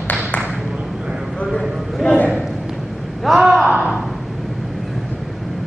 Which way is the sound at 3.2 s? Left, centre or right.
Centre.